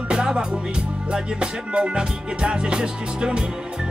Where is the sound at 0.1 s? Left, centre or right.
Centre.